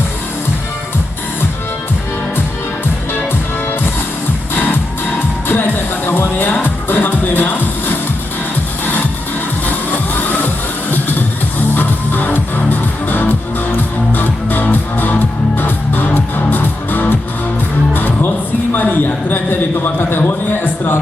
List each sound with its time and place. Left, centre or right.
4.5 s music: left
11.8 s music: left
18.7 s a man's voice: left